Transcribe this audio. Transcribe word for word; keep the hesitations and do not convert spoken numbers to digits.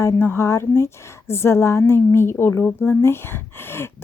Гарний, зелений, мій улюблений.